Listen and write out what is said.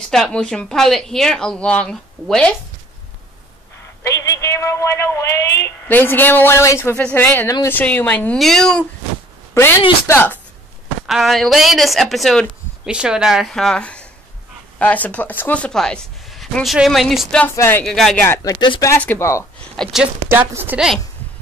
Stop Motion Pilot here, along with Lazy Gamer 108. Lazy Gamer 108 is with us today, and I'm going to show you my new, brand new stuff. Latest episode, we showed our school supplies. I'm going to show you my new stuff that I got, like this basketball. I just got this today.